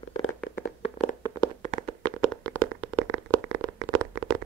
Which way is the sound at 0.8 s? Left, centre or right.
Right.